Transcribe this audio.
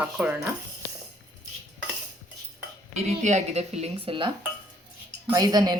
ಹಾಕೊಳ್ಳೋಣ. ಈ ರೀತಿಯಾಗಿದೆ ಫಿಲ್ಲಿಂಗ್ಸ್ ಎಲ್ಲ. ಮೈದಾ.